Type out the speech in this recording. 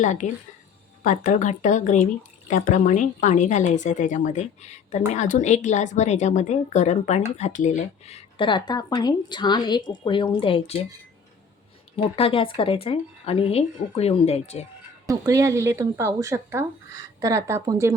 लागेल पातळ घट्ट ग्रेव्ही, त्याप्रमाणे पाणी घालायचं आहे त्याच्यामध्ये. तर मी अजून एक ग्लासभर ह्याच्यामध्ये गरम पाणी घातलेलं आहे. तर आता आपण हे छान एक उकळी येऊन द्यायचे. मोठा गॅस करायचा आहे आणि हे उकळी येऊन द्यायचे. उकळी आलेली तुम्ही पाहू शकता. तर आता आपण जे